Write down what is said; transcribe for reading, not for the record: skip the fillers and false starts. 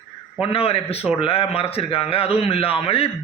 1 hour எபிசோடில் மறைச்சிருக்காங்க. அதுவும் இல்லாமல்.